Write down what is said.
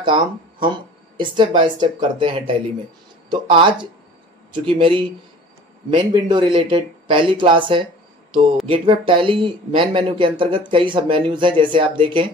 काम हम step by step करते हैं टैली में। तो आज चूंकि मेरी main window related पहली क्लास है, तो gateway tally main menu के अंतर्गत कई सब मेन्यूज हैं। जैसे आप देखें।